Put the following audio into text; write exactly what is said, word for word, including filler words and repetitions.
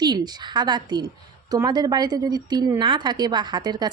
তিল, সাদা তিল। তোমাদের বাড়িতে যদি তিল না থাকে বা হাতের কাছে।